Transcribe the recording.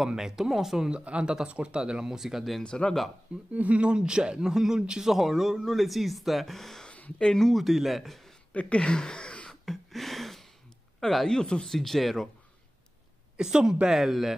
Ammetto, ma sono andato ad ascoltare la musica dance, raga, non c'è, non ci sono, non esiste, è inutile, perché, raga, io sono sincero, e sono belle.